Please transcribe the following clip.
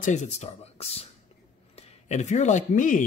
Lattes at Starbucks. And if you're like me,